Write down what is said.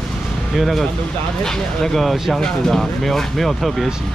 因为那个箱子啊，没有特别洗。